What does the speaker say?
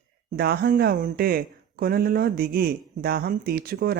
దాహంగా ఉంటే కొలనులో దిగి దాహం తీర్చుకోరా.